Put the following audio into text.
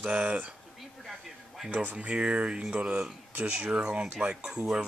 That. You can go from here. You can go to just your home, like whoever.